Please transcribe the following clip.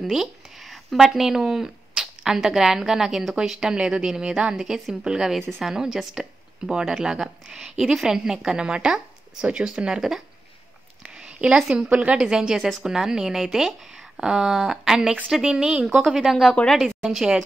But నేను అంత గ్రాండ్గా నాకు ఎందుకో ఇష్టం లేదు దీని మీద, అందుకే సింపుల్గా వేసేసాను, జస్ట్ బార్డర్ లాగా. ఇది ఫ్రంట్ నెక్ అన్నమాట. సో చూస్తున్నారు కదా, ఇలా సింపుల్గా డిజైన్ చేసేసుకున్నాను నేనైతే. అండ్ నెక్స్ట్ దీన్ని ఇంకొక విధంగా కూడా డిజైన్ చేయొచ్చు.